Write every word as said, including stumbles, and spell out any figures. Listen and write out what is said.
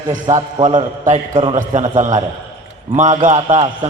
ते सात collar tight करून रस्त्यानं चालणाऱ्या माग आता.